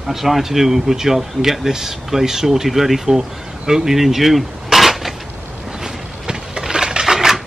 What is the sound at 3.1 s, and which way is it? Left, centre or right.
Speech, centre.